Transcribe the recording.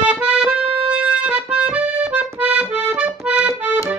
(no speech)